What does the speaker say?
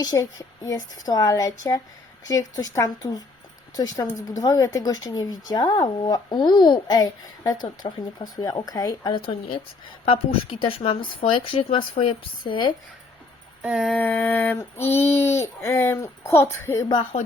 Krzysiek jest w toalecie. Krzysiek coś tam tu, coś tam zbudował, ja tego jeszcze nie widziała. Uuu, ej, ale to trochę nie pasuje, okej, ale to nic. Papuszki też mam swoje, Krzysiek ma swoje psy. I kot chyba chodzi.